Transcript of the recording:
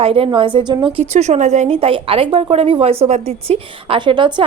বাইরের নয়েজের জন্য কিচ্ছু শোনা যায়নি, তাই আরেকবার করে আমি ভয়েস ওভার দিচ্ছি। আর সেটা হচ্ছে।